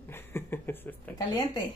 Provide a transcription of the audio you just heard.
Caliente.